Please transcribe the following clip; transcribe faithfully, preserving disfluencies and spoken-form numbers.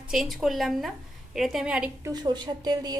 Change করলাম না। এটাতে আমি আরেকটু সরষার তেল দিয়ে।